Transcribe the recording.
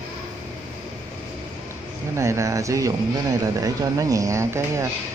Cái này là sử dụng cái này là để cho nó nhẹ cái.